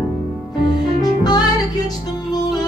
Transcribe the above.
Trying to catch the moonlight.